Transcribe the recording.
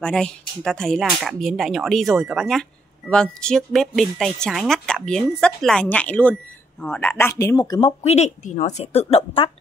Và đây, chúng ta thấy là cảm biến đã nhỏ đi rồi các bác nhá. Vâng, chiếc bếp bên tay trái ngắt cảm biến rất là nhạy luôn. Nó đã đạt đến một cái mốc quy định thì nó sẽ tự động tắt.